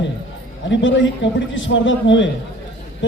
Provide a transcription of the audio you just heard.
आणि बरं, ही कबड्डीची स्पर्धाच नव्हे.